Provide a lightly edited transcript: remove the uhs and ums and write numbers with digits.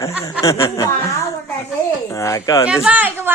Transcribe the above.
அக்கா வந்து.